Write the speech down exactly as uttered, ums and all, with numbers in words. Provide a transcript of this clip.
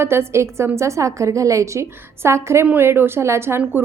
सोबतच एक चमचा साखर घालायची. साखरेमुळे डोशाला छान कुर.